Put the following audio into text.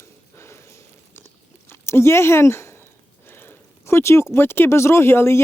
Є ген, хоч і батьки без роги, але є.